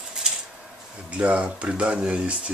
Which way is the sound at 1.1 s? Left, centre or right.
Right.